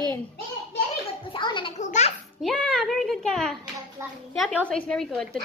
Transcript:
Very, very good ko sa una naghugas. Yeah, very good ka. Si Ate also is very good.